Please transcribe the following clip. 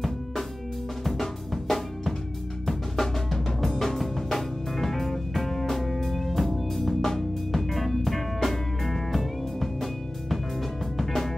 (no speech)